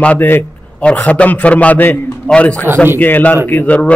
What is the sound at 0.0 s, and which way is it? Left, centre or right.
A man's voice, centre.